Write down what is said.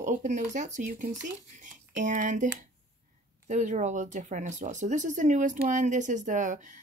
Open those out so you can see, and those are all different as well. So this is the newest one. This is the